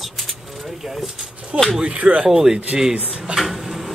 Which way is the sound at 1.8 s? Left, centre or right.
Right.